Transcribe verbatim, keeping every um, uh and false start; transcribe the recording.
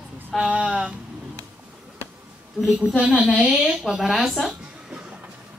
Uh, tulikutana na yeye kwa barasa.